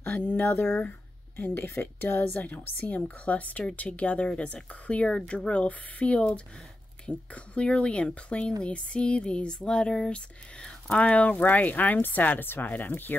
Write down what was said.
Another, and if it does, I don't see them clustered together. It is a clear drill field. Can clearly and plainly see these letters. All right, I'm satisfied. I'm here.